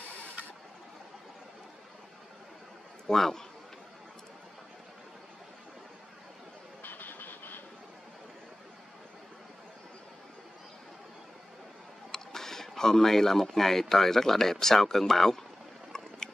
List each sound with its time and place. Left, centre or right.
3.1 s a man's voice: centre
6.8 s vehicle: left
12.1 s speech: centre
15.9 s boat: centre